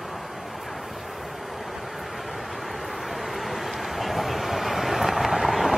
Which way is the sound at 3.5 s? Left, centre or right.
Centre.